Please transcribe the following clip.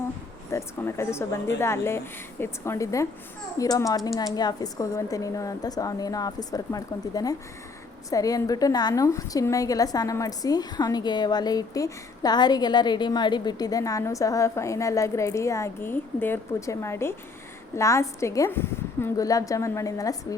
ತರಿಸ್ಕೊಬೇಕಾಯ್ತು. So ಬಂದಿದ್ದೆ, ಅಲ್ಲೇ ಇಟ್ಸ್ಕೊಂಡಿದ್ದೆ. ಇರೋ ಮಾರ್ನಿಂಗ್ ಹಂಗೆ ಆಫೀಸ್ಗೆ ಹೋಗುವಂತೆ ನೀನು ಅಂತ. ಸೊ ಅವನೇನೋ ಆಫೀಸ್ ವರ್ಕ್ ಮಾಡ್ಕೊತಿದ್ದಾನೆ. ಸರಿ ಅಂದ್ಬಿಟ್ಟು ನಾನು ಚಿನ್ಮಯಿಗೆಲ್ಲ ಸ್ನಾನ ಮಾಡಿಸಿ, ಅವನಿಗೆ ಒಲೆ ಇಟ್ಟು, ಲಹರಿಗೆಲ್ಲ ರೆಡಿ ಮಾಡಿ ಬಿಟ್ಟಿದ್ದೆ. ನಾನು ಸಹ ಫೈನಲಾಗಿ ರೆಡಿಯಾಗಿ ದೇವ್ರ ಪೂಜೆ ಮಾಡಿ ಲಾಸ್ಟಿಗೆ ಗುಲಾಬ್ ಜಾಮೂನ್ ಮಾಡಿದ್ನಲ್ಲ, ಸ್ವೀಟ್.